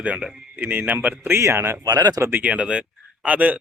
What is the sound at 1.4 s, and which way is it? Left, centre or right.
Speech, right.